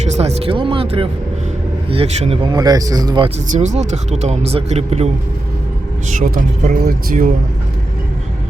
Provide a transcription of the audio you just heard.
16 кілометрів. Якщо не помиляюся, за 27 злотих, тут я вам закріплю, що там прилетіло.